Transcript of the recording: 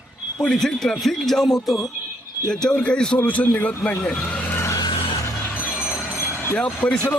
पण इथे traffic jam होतं, याच्यावर काही सोल्युशन निघत नाही आहे. या परिसरात.